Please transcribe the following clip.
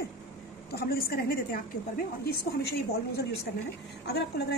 तो हम लोग इसका रहने देते हैं आपके ऊपर में, और ये इसको हमेशा ये ball nozzle use करना है। अगर आपको लग रहा है।